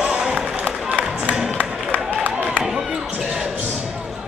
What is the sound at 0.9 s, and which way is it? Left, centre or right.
Music, right.